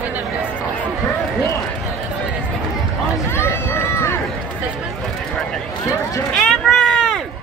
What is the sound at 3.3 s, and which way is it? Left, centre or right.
Run, left.